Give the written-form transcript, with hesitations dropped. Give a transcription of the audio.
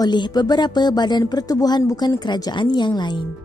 Oleh beberapa badan pertubuhan bukan kerajaan yang lain.